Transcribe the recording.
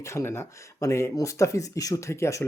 এখানে না, মানে মুস্তাফিজ ইস্যু থেকে আসলে।